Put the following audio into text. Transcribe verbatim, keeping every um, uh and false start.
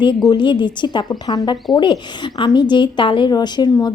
দিয়ে গলিয়ে দিচ্ছি। তারপর ঠান্ডা করে আমি যেই তালের রসের মধ্যে।